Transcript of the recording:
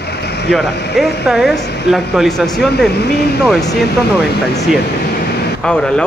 Y ahora, esta es la actualización de 1997. Ahora, la